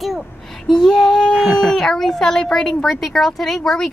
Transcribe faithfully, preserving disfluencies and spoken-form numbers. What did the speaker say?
Yay! Are we celebrating birthday girl today? Where are we